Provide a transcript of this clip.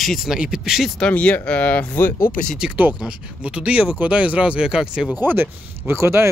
І підпишіться, там є в описі TikTok наш, бо туди я викладаю зразу, як акція виходить, викладаю.